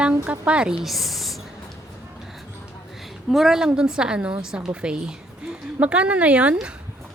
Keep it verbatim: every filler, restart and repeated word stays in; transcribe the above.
Lang Kaparis. Mura lang dun sa ano, sa buffet. Magkano na yon?